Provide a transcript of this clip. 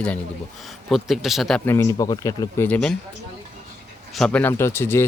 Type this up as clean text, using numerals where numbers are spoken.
জানিয়ে দিব। প্রত্যেকটার সাথে আপনি mini pocket catalogue পেয়ে যাবেন। শপের নামটা হচ্ছে জে।